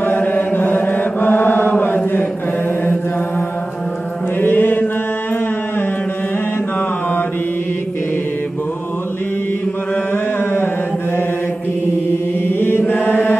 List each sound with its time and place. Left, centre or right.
0.0 s chant: left
0.5 s mantra: left
4.4 s mantra: left
10.1 s a sound: left
12.4 s chant: left
13.0 s chant: left